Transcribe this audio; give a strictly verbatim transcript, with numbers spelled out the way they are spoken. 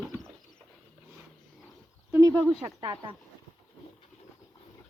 तुम्ही बघू शकता आता.